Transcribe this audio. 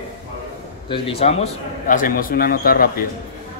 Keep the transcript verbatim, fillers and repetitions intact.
Deslizamos, hacemos una nota rápida.